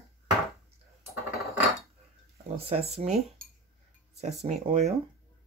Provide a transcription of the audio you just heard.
A little sesame oil.